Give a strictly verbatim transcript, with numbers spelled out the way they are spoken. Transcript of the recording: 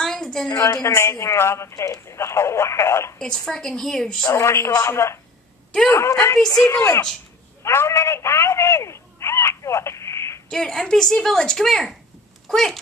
Then they The most amazing didn't see it. lava pit in the whole world. It's freaking huge. So So much lava. Dude, N P C village! So many diamonds! What? Dude, N P C village, come here! Quick!